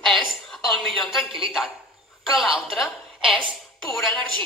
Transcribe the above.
És el millor en tranquil·litat, que l'altre és pura energia.